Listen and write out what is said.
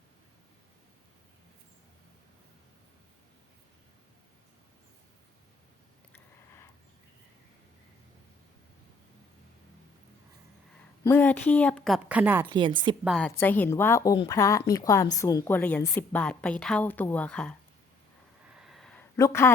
เมื่อเทียบกับขนาดเหรียญ10 บาทจะเห็นว่าองค์พระมีความสูงกว่าเหรียญ10 บาทไปเท่าตัวค่ะ ลูกค้า